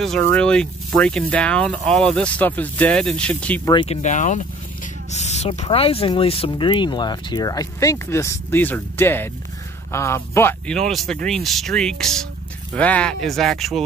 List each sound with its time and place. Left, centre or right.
0.3 s speech: centre
3.7 s speech: left; by 13.8 s centre